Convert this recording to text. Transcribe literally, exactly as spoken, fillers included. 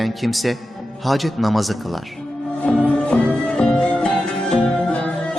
Kimse hacet namazı kılar.